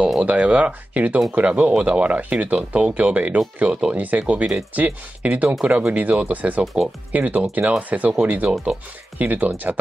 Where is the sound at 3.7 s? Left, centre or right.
Centre.